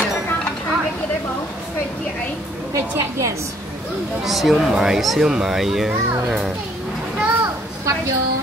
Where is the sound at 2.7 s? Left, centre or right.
Right.